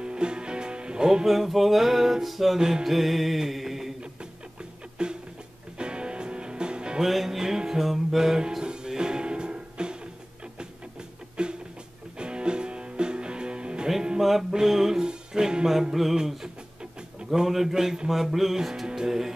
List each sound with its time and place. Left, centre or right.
0.0 s music: right
1.2 s music: centre
2.6 s speech: centre
5.0 s music: right
7.0 s music: centre; by 9.9 s right
10.4 s a sound: right
12.2 s music: right
14.5 s music: centre
17.3 s speech: centre